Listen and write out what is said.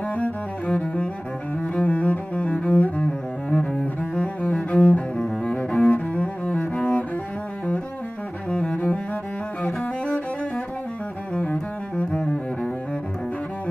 (no speech)